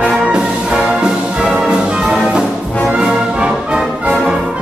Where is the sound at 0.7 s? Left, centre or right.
Centre.